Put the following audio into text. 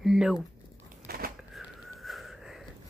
No.